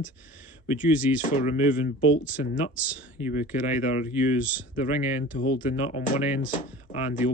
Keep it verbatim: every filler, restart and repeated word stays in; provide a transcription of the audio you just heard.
We'd use these for removing bolts and nuts. You could either use the ring end to hold the nut on one end and the